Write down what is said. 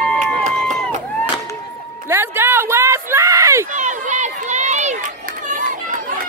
Let's go, Wesley! Wesley!